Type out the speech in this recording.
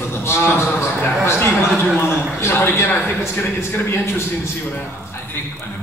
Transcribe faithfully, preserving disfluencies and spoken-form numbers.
With us. Well, Trust us. Yeah. Steve, what did you want to? You know, but again, I think it's gonna, it's gonna be interesting to see what happens. I think an